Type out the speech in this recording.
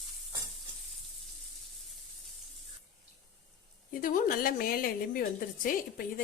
இதுவும் நல்லா மேலே எலும்பி வந்துருச்சு. இப்போ இதை